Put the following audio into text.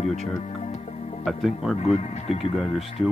Audio check. I think we're good. I think you guys are still